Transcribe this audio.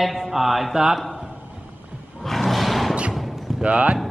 Eyes up. Good.